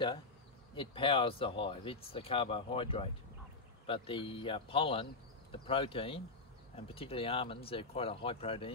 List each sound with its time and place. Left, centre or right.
0.7 s speech: centre